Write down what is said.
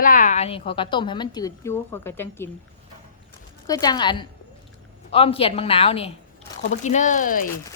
ลาอันนี้ข้อยก็ต้มให้มันจืดอยู่ข้อยก็จังกิน คือจังอัน อ้อมเขียดมังนาวนี่ขอยบ่กินเลย